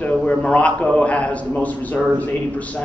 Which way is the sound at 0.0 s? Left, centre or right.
Centre.